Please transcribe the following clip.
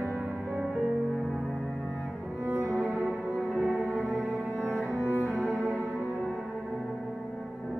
(no speech)